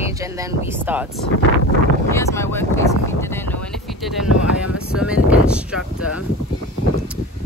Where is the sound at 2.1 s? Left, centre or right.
Centre.